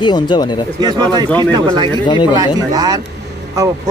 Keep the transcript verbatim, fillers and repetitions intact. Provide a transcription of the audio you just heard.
के हुन्छ भनेर? यसमा चाहिँ फिट्नको लागि जमेको हुन्छ। झार अब।